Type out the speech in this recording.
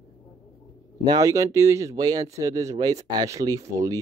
Now all you're going to do is just wait until this race actually fully